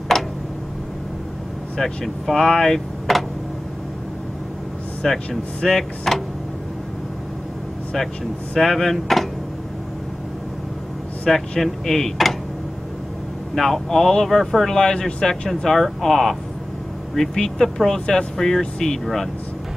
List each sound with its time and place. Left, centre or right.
0.1 s tick-tock: centre
1.8 s speech: centre
3.1 s tick: centre
5.0 s speech: centre
8.5 s speech: centre
11.2 s speech: centre
13.6 s speech: centre
14.8 s speech: left
15.6 s speech: centre